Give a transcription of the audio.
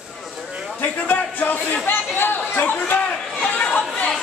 Take her back, Chelsea. Take her back.